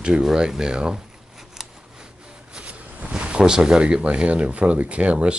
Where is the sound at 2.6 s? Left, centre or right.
Right.